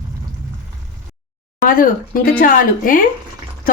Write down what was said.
కాదు, ఇంకా చాలు. ఏ.